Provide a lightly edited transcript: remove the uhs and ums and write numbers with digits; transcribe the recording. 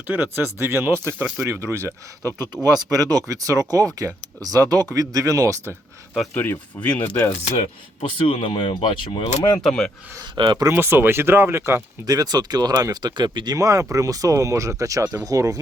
Це з 90-х тракторів, друзі. Тобто у вас передок від 40-ки, задок від 90-х тракторів. Він іде з посиленими, бачимо, елементами. Примусова гідравліка, 900 кг таке підіймає, примусово може качати вгору.